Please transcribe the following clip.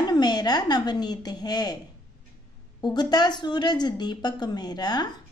Mera Navneet high. ఉగతా Suraj Deepak Mera.